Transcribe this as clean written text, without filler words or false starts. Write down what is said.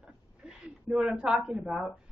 You know what I'm talking about.